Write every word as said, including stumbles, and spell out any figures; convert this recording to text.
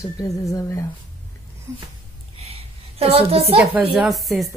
Surpresa, Isabel. Eu só disse que ia fazer uma cesta.